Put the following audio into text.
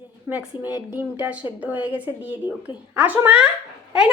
ম্যাক্সিমের ডিমটা সেদ্ধ হয়ে গেছে, দিয়ে দিই ওকে। আসো মা। এই।